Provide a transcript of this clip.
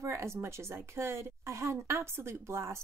As much as I could. I had an absolute blast.